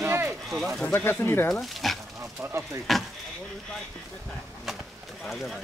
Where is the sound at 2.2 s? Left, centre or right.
Right.